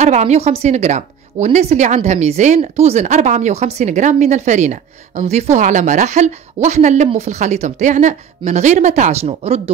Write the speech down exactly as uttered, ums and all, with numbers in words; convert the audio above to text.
أربعمية وخمسين غرام، والناس اللي عندها ميزان توزن أربعمية وخمسين غرام من الفرينة. نضيفوها على مراحل واحنا نلموا في الخليط متاعنا من غير ما تعجنوا. ردوا.